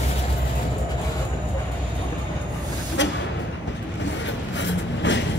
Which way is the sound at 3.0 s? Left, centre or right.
Left.